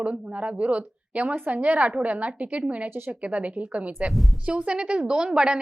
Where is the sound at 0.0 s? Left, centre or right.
Right.